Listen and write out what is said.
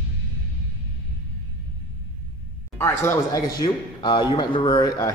All right, so that was Agus Yu. You might remember